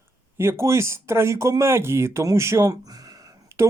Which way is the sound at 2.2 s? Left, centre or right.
Right.